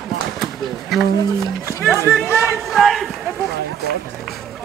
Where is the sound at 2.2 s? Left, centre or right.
Left.